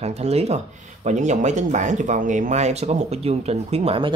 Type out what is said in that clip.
Hàng thanh lý thôi. Và những dòng máy tính bảng thì vào ngày mai em sẽ có một cái chương trình khuyến mãi máy.